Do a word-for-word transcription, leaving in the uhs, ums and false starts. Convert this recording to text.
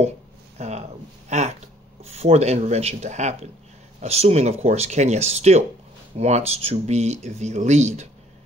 Uh, act for the intervention to happen, assuming, of course, Kenya still wants to be the lead.